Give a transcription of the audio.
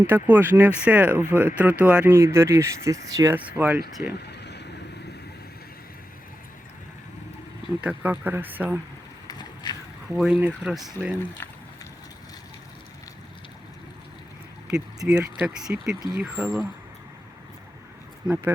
Також не все в тротуарній доріжці чи асфальті. Така краса хвойних рослин. Під двір таксі під'їхало. Напевно.